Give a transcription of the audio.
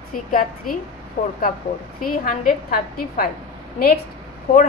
3 ka 3, 4 ka 4, 335. Next, 4.